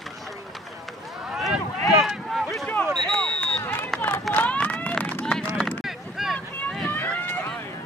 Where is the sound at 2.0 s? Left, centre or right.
Centre.